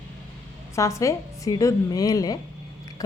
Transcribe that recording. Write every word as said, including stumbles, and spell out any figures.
ಸಾಸಿವೆ ಸಿಡಿದ ಮೇಲೆ.